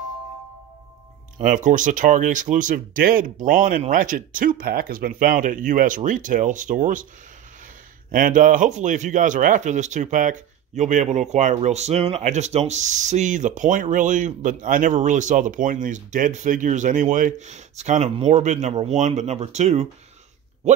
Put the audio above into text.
And of course, the Target exclusive Dead Brawn and Ratchet 2-pack has been found at U.S. retail stores. And hopefully, if you guys are after this 2-pack, you'll be able to acquire it real soon. I just don't see the point, really, but I never really saw the point in these dead figures anyway. It's kind of morbid, number one, but number two, what